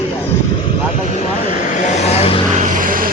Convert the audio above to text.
માતાજીનું આવે.